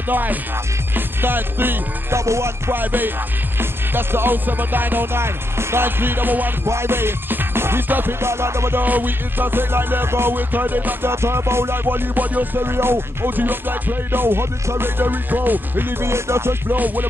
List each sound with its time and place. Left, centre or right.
0.1 s music: right
2.1 s music: right
2.7 s music: right
6.7 s music: right
8.8 s music: right
11.1 s music: right
16.7 s music: right